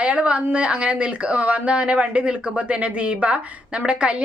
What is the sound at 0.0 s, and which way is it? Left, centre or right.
A woman's voice, right.